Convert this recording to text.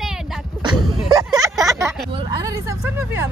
अरे रिसेप्शन में भी आना।